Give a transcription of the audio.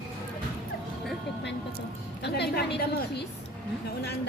Tikman ko to. Ang kaibahan nito cheese. Naunaan.